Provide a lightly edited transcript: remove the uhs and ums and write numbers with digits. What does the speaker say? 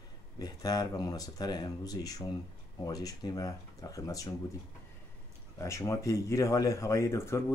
بهتر و مناسبتر امروز ایشون مواجه شدیم و در خدمتشون بودیم و شما پیگیر حال آقای دکتر.